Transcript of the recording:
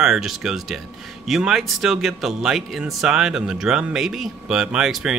Dryer just goes dead. You might still get the light inside on the drum, maybe, but my experience